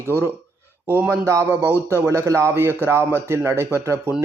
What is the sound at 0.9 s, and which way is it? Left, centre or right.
A man's voice, right.